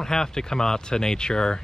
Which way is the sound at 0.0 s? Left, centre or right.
Left.